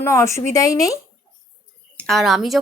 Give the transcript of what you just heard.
অসুবিধাই নেই। আর আমি যখন